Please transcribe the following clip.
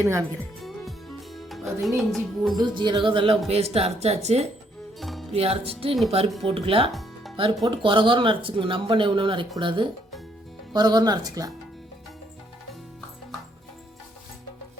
காமிக்கிறேன். பார்த்தீங்கன்னா இஞ்சி பூண்டு ஜீரகம் இதெல்லாம் பேஸ்ட்டு அரைச்சாச்சு. இப்படி அரைச்சிட்டு நீ பருப்பு போட்டுக்கலாம். பருப்பு போட்டு கொர கொரன்னு அரைச்சிக்கோங்க. நம்ம நெவு நெவுன்னு அரைக்கக்கூடாது, கொர கொரன்னு அரைச்சிக்கலாம்.